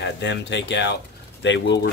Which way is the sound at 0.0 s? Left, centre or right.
Left.